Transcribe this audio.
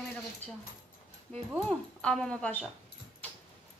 मेरा बच्चा बेबू, आ मम्मा पास आ।